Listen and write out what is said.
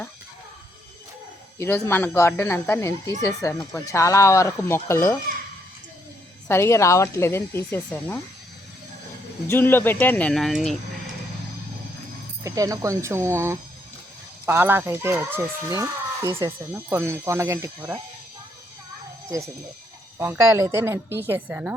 ఈరోజు మన గార్డెన్ అంతా నేను తీసేసాను. చాలా వరకు మొక్కలు సరిగా రావట్లేదని తీసేసాను. జూన్లో పెట్టాను నేను, అన్నీ పెట్టాను. కొంచెం పాలాకైతే వచ్చేసింది, తీసేసాను. కొనగంటి కూర వచ్చేసింది. వంకాయలు అయితే నేను పీకేసాను.